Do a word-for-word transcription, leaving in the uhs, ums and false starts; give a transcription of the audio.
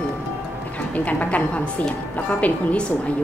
นะคะเป็นการประกันความเสี่ยง แล้วก็เป็นคนที่สูงอายุ